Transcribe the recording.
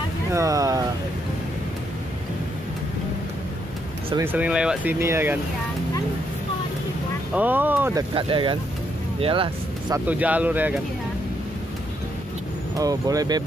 Ah. Sering-sering lewat sini ya kan? Iya, kan sekolah di sini. Oh, dekat ya kan? Iyalah, satu jalur ya kan? Iya. Oh, boleh bebas.